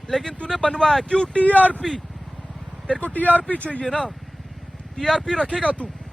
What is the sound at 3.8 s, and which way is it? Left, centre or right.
Speech, left.